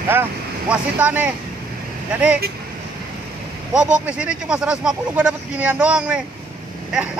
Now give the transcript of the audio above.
Nah, gua sita nih. Jadi bobok di sini cuma 150, gua dapet ginian doang nih. Ya.